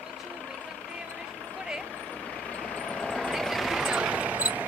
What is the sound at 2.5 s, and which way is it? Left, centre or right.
Vehicle, centre.